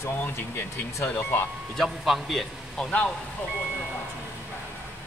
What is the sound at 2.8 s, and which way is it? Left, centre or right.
Speech, left.